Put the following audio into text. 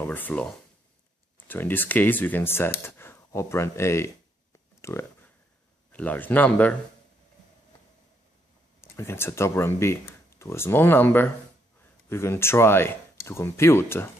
Overflow. So in this case, we can set operand A to a large number. We can set operand B to a small number. We can try to compute.